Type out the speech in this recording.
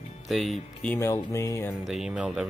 They emailed me and they emailed